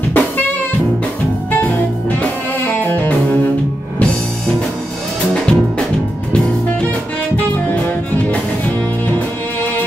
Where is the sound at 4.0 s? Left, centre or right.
Centre.